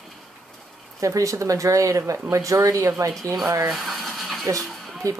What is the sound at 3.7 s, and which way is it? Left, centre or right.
Filing, centre.